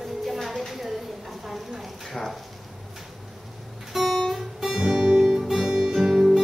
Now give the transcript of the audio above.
วันนี้จะมาเล่นเธอเห็นอาฟานไหม ครับ